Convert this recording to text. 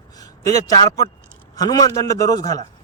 त्याच्या चारपट हनुमान दंड दररोज घाला.